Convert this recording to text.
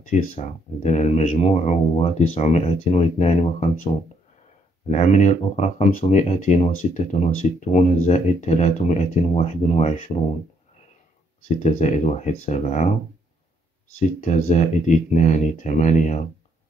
9. إذن المجموع هو 952. العملية الأخرى 566 زائد 321، 6 زائد 1 7، 6 زائد 2 8.